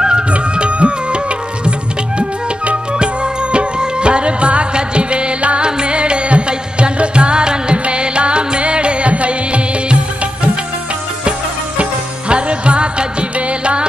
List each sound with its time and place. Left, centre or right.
0.3 s music: right
3.5 s music: right
11.7 s music: right